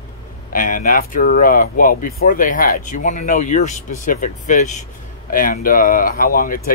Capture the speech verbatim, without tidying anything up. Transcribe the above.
And after, uh, well, before they hatch, you wanna know your specific fish and, uh, how long it takes.